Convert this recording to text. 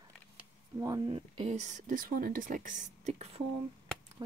One is this one in this like stick form.